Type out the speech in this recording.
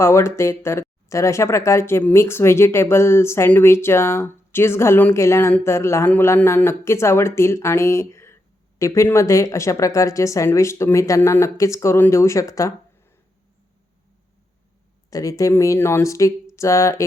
आवडते. तर अशा प्रकारचे mix vegetable sandwich चीज घालून केल्यानंतर लहान मुलांना नक्कीच आवडतील आणि टिफिनमध्ये अशा प्रकारचे सँडविच तुम्ही त्यांना नक्कीच करून देऊ शकता. तर इथे मी नॉनस्टिकचा एक